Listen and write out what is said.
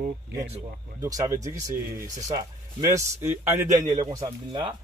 Gen dlo. Donk sa vle di ke se sa. Men ane dènyè lè konsa m vin la.